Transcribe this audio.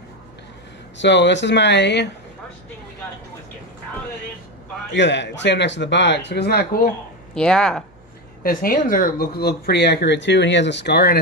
So this is my... Look at that. It's next to the box. Isn't that cool? Yeah. His hands look pretty accurate too, and he has a scar on his